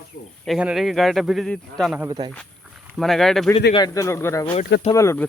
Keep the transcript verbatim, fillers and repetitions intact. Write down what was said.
এখানে রেখে গাড়িটা ভিড়ে দিয়ে টানা হবে তাই, মানে গাড়িটা ভিড়ে দিয়ে গাড়িতে লোড করা হবে, ওয়েট করতে হবে, লোড করতে।